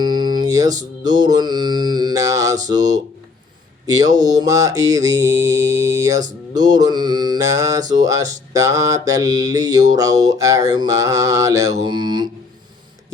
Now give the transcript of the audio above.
യസ്ദുറുന്നാസു യൗമഇദി യസ്ദുറുന്നാസു അഷ്താതൻ ലിയുറൗ അഅ്മാലഹും.